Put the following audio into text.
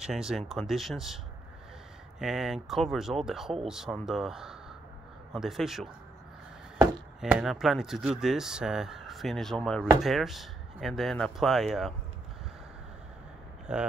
Change in conditions and covers all the holes on the facial. And I'm planning to do this, finish all my repairs, and then apply.